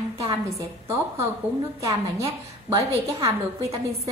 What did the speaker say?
Cam thì sẽ tốt hơn uống nước cam bạn nhé. Bởi vì cái hàm lượng vitamin C.